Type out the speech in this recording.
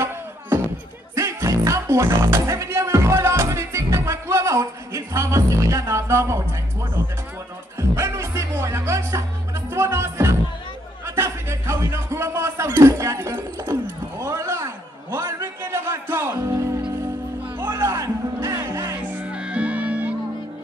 Sing things and bonus. Every day we roll out with the thing that we grow out. In pharmacy we are not no more time. Torn out, them torn out. When we see more, you gunshot. When the stone out in a not definite, cause we no grow more, so we can't go. Hold on. One wicked of a town. Hold on. Hey, hey.